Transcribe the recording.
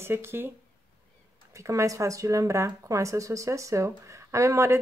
Esse aqui fica mais fácil de lembrar com essa associação. A memória.